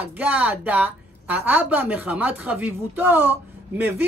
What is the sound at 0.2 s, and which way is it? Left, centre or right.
A woman's voice, centre.